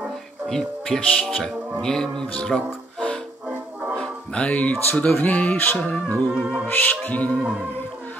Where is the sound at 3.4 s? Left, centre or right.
Right.